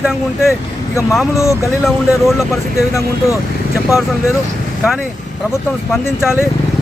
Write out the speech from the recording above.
విధంగా ఉంటే ఇక మామూలు గల్లీలో ఉండే రోడ్ల పరిస్థితి ఏ విధంగా ఉంటో చెప్పవసరం లేదు. కానీ ప్రభుత్వం స్పందించాలి.